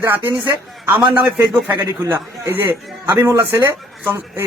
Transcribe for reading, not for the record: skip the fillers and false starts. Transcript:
হাতিয়ে নিছে আমার নামে ফেসবুক ফ্যাকাটি খুললা। এই যে হাবিবুল্লাহ ছেলে।